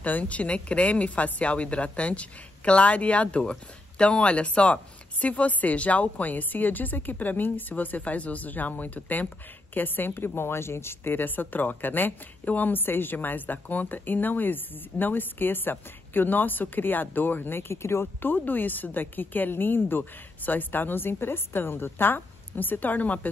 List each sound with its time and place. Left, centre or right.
0.0 s a woman's voice: centre